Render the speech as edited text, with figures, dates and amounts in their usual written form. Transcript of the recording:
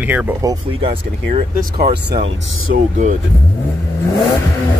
Here, but hopefully you guys can hear it. This car sounds so good.